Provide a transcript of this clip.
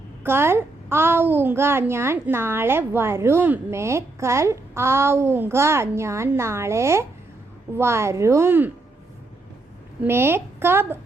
കൽ ആവൂങ്ക, ഞാൻ നാളെ വരും. മേ കൽ ആവൂങ്ക, ഞാൻ നാളെ വരും. മേ കബ്.